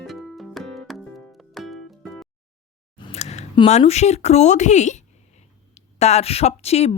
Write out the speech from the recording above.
মানুষের ক্রোধই তার সবচেয়ে।